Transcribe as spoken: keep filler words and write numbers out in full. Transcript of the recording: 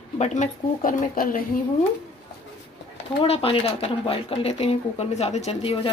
But मैं cooker में कर रही हूँ। थोड़ा पानी डालकर हम बॉईल कर लेते हैं, कुकर में ज़्यादा जल्दी हो जाता।